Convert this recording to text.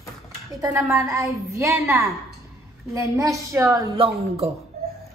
Ito naman ay Vienna Lenesio Longo.